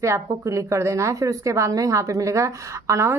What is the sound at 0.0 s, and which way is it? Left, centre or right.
A woman's voice, right.